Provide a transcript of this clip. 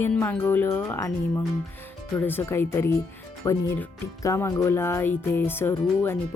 मागवलं आणि मग थोडंसं काहीतरी पनीर टिक्का मागवला. इथे सरू आणि.